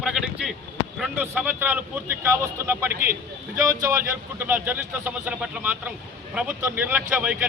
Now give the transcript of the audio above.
ప్రకటించి 2 సంవత్సరాలు పూర్తి కావస్తున్నప్పటికీ విజయోత్సవాలు జరుపుకుంటున్న జర్నలిస్టుల సమస్యల పట్ల మాత్రం ప్రభుత్వం నిర్లక్ష్య వైఖరి.